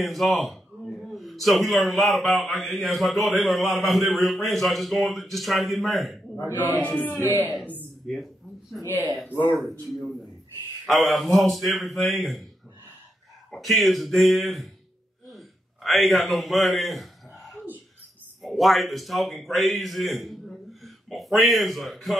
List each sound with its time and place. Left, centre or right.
0.0 s a man's voice: centre
6.8 s music: centre
8.0 s a man's voice: centre
9.3 s music: left
9.6 s a man's voice: centre
13.5 s a man's voice: centre
15.2 s a sound: centre
18.4 s a man's voice: centre